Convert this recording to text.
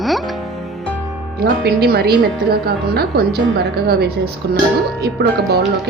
ఇలా పిండి మరీ మెత్తగా కాకుండా కొంచెం బరకగా వేసేసుకున్నాను. ఇప్పుడు ఒక బౌల్లోకి